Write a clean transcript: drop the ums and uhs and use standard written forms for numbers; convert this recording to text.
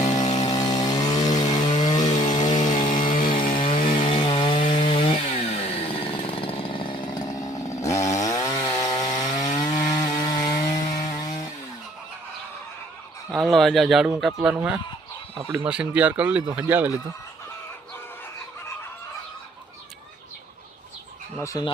હાલો, આજે આ ઝાડવું કાપવાનું હે. આપણી મશીન તૈયાર કરી લીધું, હજાવી લીધું મશીન.